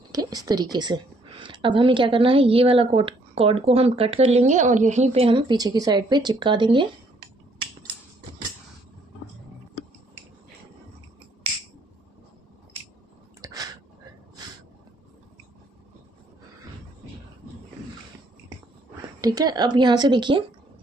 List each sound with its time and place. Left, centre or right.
0.1 s a woman's voice: centre
13.4 s a sound: centre
19.2 s speech: centre